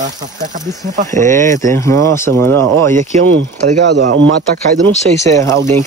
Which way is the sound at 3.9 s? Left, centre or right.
Right.